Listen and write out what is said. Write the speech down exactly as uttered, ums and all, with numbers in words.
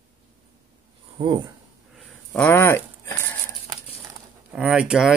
Cool. All right. All right, guys.